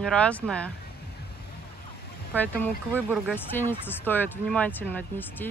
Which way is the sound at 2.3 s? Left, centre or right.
Centre.